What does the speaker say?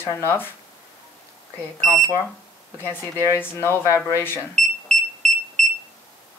Turn off. Okay, confirm. You can see there is no vibration.